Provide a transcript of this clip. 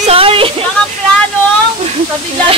Sorry. Mga plano! Sa bigla.